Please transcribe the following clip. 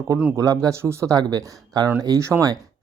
করুন, গোলাপ গাছ সুস্থ থাকবে। কারণ এই সময়।